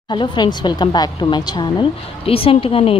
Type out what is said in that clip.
Hello friends, welcome back to my channel. రీసెంట్గా నేను